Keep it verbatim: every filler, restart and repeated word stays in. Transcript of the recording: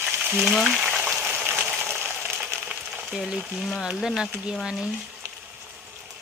ઘીમાં. પહેલી ઘીમાં હળદર નાખી દેવાની.